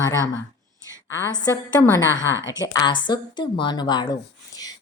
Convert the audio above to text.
મારામાં. આસક્ત મનાહા એટલે આસક્ત મનવાળો.